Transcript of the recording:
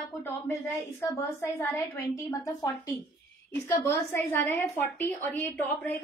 आपको टॉप मिल रहा है। इसका बर्स्ट साइज आ रहा है 20, मतलब 40। इसका बर्स्ट साइज आ रहा है 40 और ये टॉप रहेगा।